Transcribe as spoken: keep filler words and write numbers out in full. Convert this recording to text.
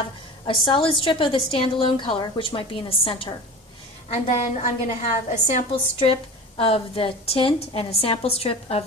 A solid strip of the standalone color, which might be in the center. And then I'm gonna have a sample strip of the tint and a sample strip of